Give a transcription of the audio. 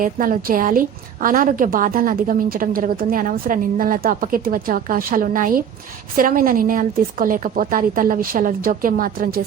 ప్రయత్నాలు చేయాలి. అనారోగ్య బాధలను అధిగమించడం జరుగుతుంది. అనవసర నిందలతో అపకీర్తి వచ్చే అవకాశాలు ఉన్నాయి. స్థిరమైన నిర్ణయాలు తీసుకోలేకపోతారు. ఇతరుల విషయాల్లో జోక్యం మాత్రం.